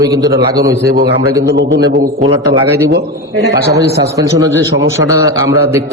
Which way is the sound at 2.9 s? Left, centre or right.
Right.